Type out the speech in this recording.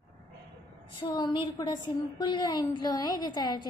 So మీరు కూడా సింపుల్గా ఇంట్లోనే ఇది తయారు.